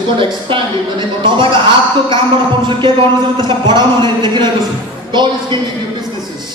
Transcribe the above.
Going to expand in the name of Jesus. तपाईँको हातको कामबाट परमेश्वर के गर्नुहुन्छ, त्यसलाई बढाउनु हुने देखिरहेको छु। God is giving you businesses.